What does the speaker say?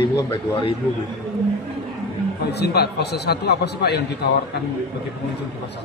Sampai 2000 gitu. Pak, izin Pak, fase 1 apa sih Pak yang ditawarkan bagi pengunjung di fase